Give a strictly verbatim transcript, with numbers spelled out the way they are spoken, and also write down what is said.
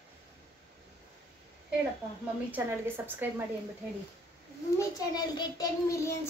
ಹೇಳಪ್ಪ, ಮಮ್ಮಿ ಚಾನಲ್ಗೆ ಸಬ್ಸ್ಕ್ರೈಬ್ ಮಾಡಿ ಅಂದ್ಬಿಟ್ಟು ಹೇಳಿ. ಮಮ್ಮಿ ಚಾನೆಲ್ಗೆ ಟೆನ್ ಮಿಲಿಯನ್.